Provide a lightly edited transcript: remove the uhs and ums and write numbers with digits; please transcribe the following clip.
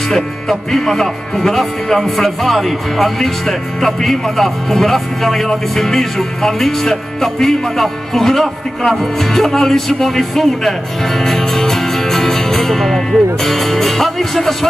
Τα ποίηματα που γράφτηκαν Φλεβάρι, ανοίξτε τα ποίηματα που γράφτηκαν για να τη θυμίζουν, ανοίξτε τα ποίηματα που γράφτηκαν για να λησμονηθούνε. Ανοίξτε τα.